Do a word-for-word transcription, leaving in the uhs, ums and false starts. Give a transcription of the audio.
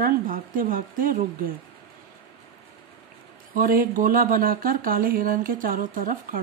भागते भागते रुक गए और एक गोला बनाकर काले हिरन के चारों तरफ खड़ा।